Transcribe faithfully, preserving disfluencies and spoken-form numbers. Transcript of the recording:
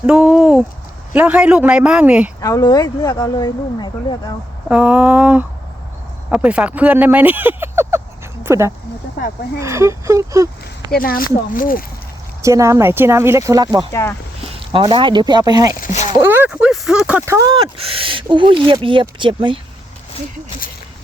ดู แล้วให้ลูกไหนบ้างนี่ เอาเลยเลือกเอาเลยลูกไหนก็เลือกเอา อ๋อ เอาไปฝากเพื่อนได้ไหมนี่ พูดนะ หนูจะฝากไปให้เจ๊น้ำสองลูก เจน้ำไหนเจน้ำอิเล็กทรอลักบอก จ้า อ๋อได้เดี๋ยวพี่เอาไปให้โอ้ยโอ้ยขอโทษอู้เหยียบเหยียบเจ็บไหม